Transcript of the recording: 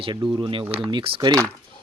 છે, ડૂરું ને એવું બધું મિક્સ કરી.